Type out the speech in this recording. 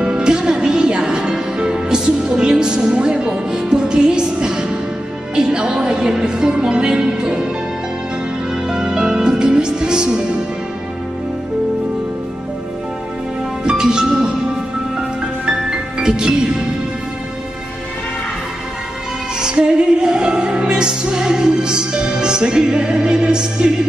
Cada día es un comienzo nuevo, porque esta es la hora y el mejor momento. Porque no estás solo. Porque yo te quiero. Seguiré mis sueños, seguiré mi destino.